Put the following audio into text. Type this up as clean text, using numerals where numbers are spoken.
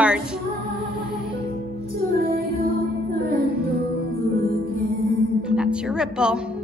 That's your ripple.